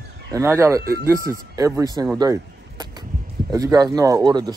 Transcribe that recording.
And I gotta, this is every single day. As you guys know, I ordered the